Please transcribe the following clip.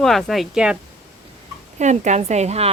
วใช้แก๊สแทนการใช้ถ่าน